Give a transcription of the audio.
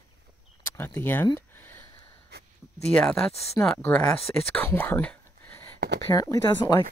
At the end. Yeah, that's not grass, it's corn. Apparently doesn't like